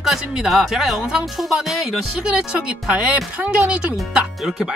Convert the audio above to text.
여기까지입니다. 제가 영상 초반에 이런 시그니처 기타에 편견이 좀 있다 이렇게